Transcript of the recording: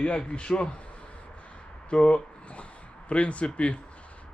Як і що, то в принципі.